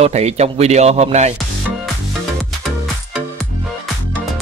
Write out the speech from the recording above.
Đô thị trong video hôm nay.